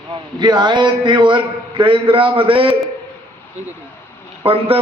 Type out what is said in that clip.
जी आहे ती वर केंद्रामध्ये.